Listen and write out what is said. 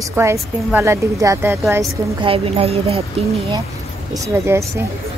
इसको आइसक्रीम वाला दिख जाता है तो आइसक्रीम खाए बिना ये रहती नहीं है, इस वजह से।